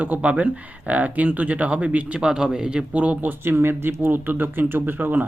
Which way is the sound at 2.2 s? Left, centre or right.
Centre.